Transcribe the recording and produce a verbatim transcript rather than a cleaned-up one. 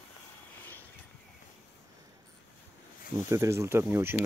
Вот этот результат мне очень